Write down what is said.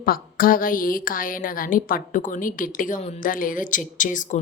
పక్కాగా ఏ కాయైనా కానీ పట్టుకొని గట్టిగా ఉందా లేదా చెక్ చేసుకోండి.